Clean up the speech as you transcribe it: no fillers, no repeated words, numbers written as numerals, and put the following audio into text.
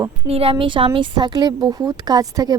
নিরামিষ আমিষ থাকলে বহুত কাজ থাকে।